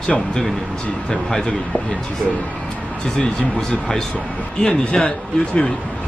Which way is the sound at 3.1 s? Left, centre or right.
Centre.